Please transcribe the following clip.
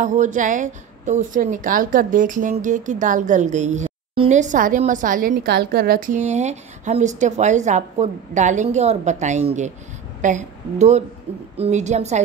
हो जाए तो उसे निकाल कर देख लेंगे कि दाल गल गई है। हमने सारे मसाले निकाल कर रख लिए हैं। हम स्टेप वाइज आपको डालेंगे और बताएंगे। दो मीडियम साइज।